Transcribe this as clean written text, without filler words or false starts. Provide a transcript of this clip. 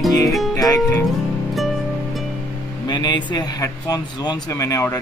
ये एक टैग है, मैंने इसे हेडफोन जोन से मैंने ऑर्डर।